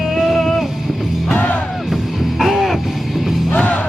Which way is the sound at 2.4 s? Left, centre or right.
Centre.